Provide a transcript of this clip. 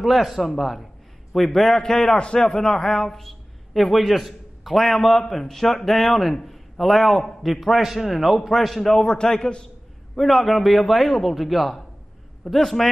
Bless somebody. If we barricade ourselves in our house, if we just clam up and shut down and allow depression and oppression to overtake us, we're not going to be available to God. But this man